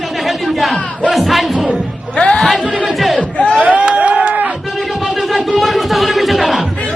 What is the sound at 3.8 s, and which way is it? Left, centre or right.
Run, right.